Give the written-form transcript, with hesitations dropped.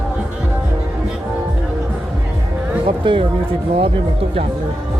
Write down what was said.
เฮลิคอปเตอร์มี10 ล้อมีหมดทุกอย่างเลย